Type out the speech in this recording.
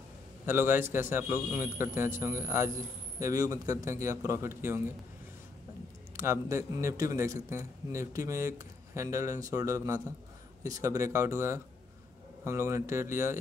Hello guys, कैसे हैं आप लोग? उम्मीद करते हैं अच्छे होंगे। आज ये भी उम्मीद करते हैं कि आप प्रॉफिट किए होंगे। आप निफ्टी में देख सकते हैं, निफ्टी में एक handle and shoulder बना था, इसका ब्रेकआउट हुआ है, हम लोगों ने ट्रेड लिया।